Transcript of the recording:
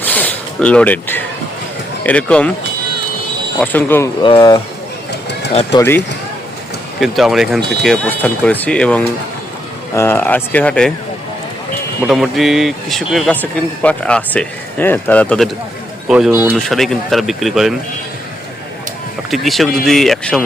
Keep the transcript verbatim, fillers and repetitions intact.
Loaded. এরকম অসংখ্য আহ, trolley কিন্তু আমরা এখান থেকে প্রস্থান করেছি এবং আহ, আজকের হাটে মোটামুটি কৃষকের কাছে কিন্তু পাট আছে। হ্যাঁ, তারা তাদের প্রয়োজন অনুসারেই কিন্তু তারা বিক্রি করেন। একটি কৃষক যদি একসময়।